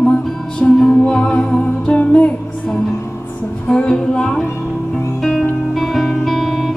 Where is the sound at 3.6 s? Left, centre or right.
Centre.